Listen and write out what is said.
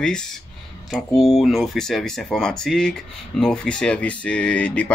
Tankou nou ofri sèvis enfòmatik, nou ofri sèvis.